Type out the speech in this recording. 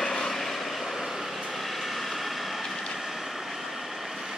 (no speech)